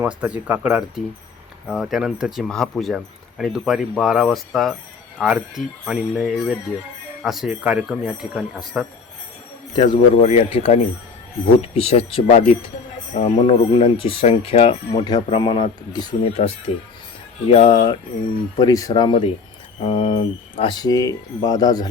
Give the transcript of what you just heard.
वाजताची काकड आरती, त्यानंतरची महापूजा आणि दुपारी 12 वाजता आरती आणि नैवेद्य असे कार्यक्रम या ठिकाणी असतात. त्याचबरोबर या ठिकाणी भूतपिशाच बाधित मनोरुग्णांची संख्या मोठ्या प्रमाणात दिसून येत असते. या परिसरामध्ये असे बाधा झाले.